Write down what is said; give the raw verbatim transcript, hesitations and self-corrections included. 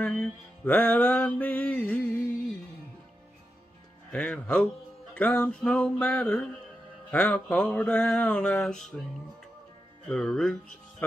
That I need. And hope comes no matter how far down I sink. The roots.